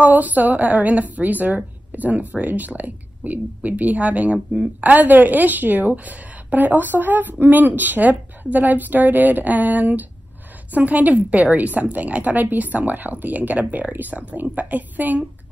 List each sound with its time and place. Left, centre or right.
0.0 s speech: right